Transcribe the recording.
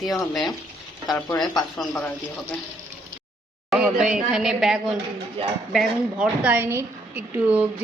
দিয়ে হবে, তারপরে পাঁচফোড়ন বাগার দিয়ে হবে। এখানে বেগুন ভর্তা এনে একটু।